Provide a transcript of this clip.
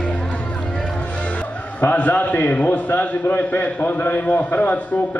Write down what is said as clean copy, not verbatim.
Pa zatim u stazi broj 5 pozdravimo Hrvatsku.